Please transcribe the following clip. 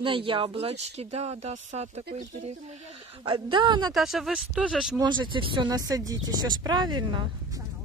На яблочки, да, сад такой деревьев. Да, Наташа, вы же тоже ж можете все насадить еще ж, правильно?